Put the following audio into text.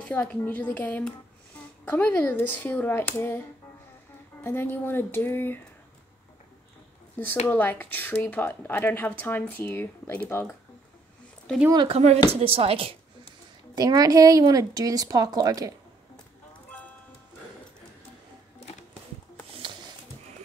If you're like new to the game, come over to this field right here, and then you want to do this little like tree part. I don't have time for you, ladybug. Then you want to come over to this like thing right here. You want to do this parkour. Okay.